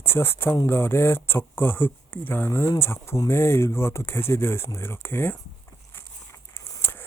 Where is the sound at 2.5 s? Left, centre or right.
Left.